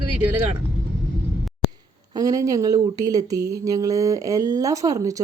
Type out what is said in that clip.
വീഡിയോയിൽ കാണാം. അങ്ങനെ ഞങ്ങൾ ഊട്ടിയിലെത്തി. ഞങ്ങൾ എല്ലാ ഫർണിച്ചറും.